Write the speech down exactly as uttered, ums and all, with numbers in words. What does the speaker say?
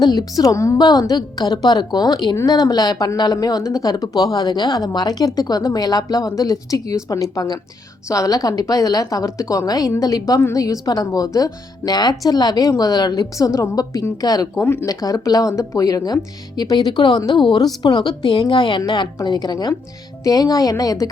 Lips ரொம்ப வந்து கருப்பாக இருக்கும். என்ன நம்மளை பண்ணாலுமே வந்து இந்த கருப்பு போகாதுங்க. அதை மறைக்கிறதுக்கு வந்து மேலாப்பில் வந்து லிப்ஸ்டிக் யூஸ் பண்ணிப்பாங்க. ஸோ அதெல்லாம் கண்டிப்பாக இதெல்லாம் தவிர்த்துக்கோங்க. இந்த லிப் பாம் வந்து யூஸ் பண்ணும்போது நேச்சுரலாகவே உங்களோட லிப்ஸ் வந்து ரொம்ப பிங்காக இருக்கும். இந்த கருப்புலாம் வந்து போயிருங்க. இப்போ இது கூட வந்து ஒரு ஸ்பூன் அளவுக்கு தேங்காய் எண்ணெய் ஆட் பண்ணிக்கிறேங்க. தேங்காய் எண்ணெய் எதுக்கு?